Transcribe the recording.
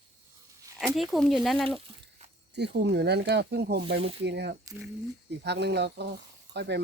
อันที่คุมอยู่นั่นละลูก ที่คุมอยู่นั่นก็เพิ่งพรมไปเมื่อกี้นะครับ อีกพักนึงเราก็ค่อยไป